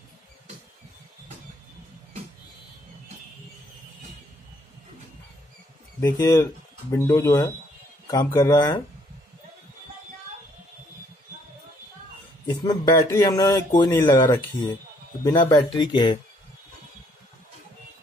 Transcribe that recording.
देखिए विंडो जो है काम कर रहा है। इसमें बैटरी हमने कोई नहीं लगा रखी है, बिना बैटरी के है।